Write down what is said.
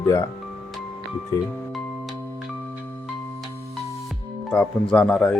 द्या इथे. आता आपण जाणार आहे.